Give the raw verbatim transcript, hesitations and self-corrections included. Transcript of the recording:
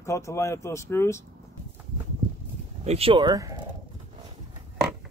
To line up those screws. Make sure.